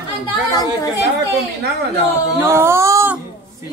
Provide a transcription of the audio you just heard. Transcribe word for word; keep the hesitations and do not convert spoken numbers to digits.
Pero de que andaba combinado, andaba. No.